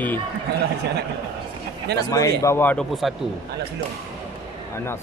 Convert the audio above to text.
Ni anak sulung dia? Pemain bawah 21. Anak sulung. Anak.